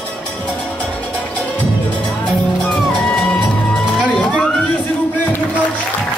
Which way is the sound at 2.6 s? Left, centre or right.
Centre.